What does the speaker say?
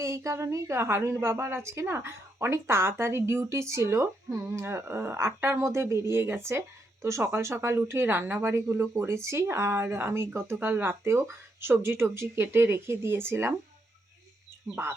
এই কারণেই হারুন বাবার আজকে না অনেক তাড়াতাড়ি ডিউটি ছিল, 8টার মধ্যে বেরিয়ে গেছে। তো সকাল সকাল উঠে রান্নাবাড়িগুলো করেছি। আর আমি গতকাল রাতেও সবজি টবজি কেটে রেখে দিয়েছিলাম।